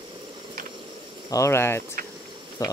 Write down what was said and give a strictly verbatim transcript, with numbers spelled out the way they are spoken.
Alright.